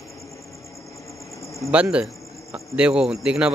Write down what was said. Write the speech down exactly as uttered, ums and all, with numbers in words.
बंद, देखो दिखना।